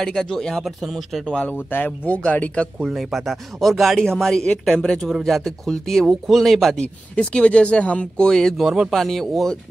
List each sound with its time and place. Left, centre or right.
0.0 s speech: centre
1.4 s speech: left
2.9 s speech: centre
6.8 s speech: centre
8.5 s speech: centre
8.9 s speech: centre